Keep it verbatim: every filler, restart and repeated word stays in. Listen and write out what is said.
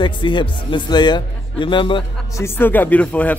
Sexy hips, Miss Leah. You remember? She still got beautiful hips.